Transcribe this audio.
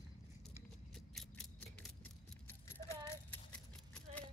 Bye bye.